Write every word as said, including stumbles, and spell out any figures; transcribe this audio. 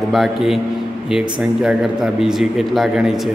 બાકી એક સંખ્યા કરતાં બીજી કેટલા ગણી છે?